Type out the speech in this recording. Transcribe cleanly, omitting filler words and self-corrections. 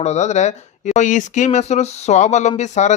ನೋಡೋದಾದ್ರೆ, ಈ ಸ್ಕೀಮ್ ಹೆಸರು ಸ್ವಾವಲಂಬಿ ಸಾರಥಿ.